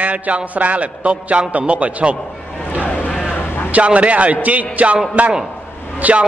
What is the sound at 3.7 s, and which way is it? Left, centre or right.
A man's voice, right.